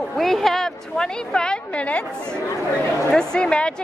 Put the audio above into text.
We have 25 minutes to see Magic.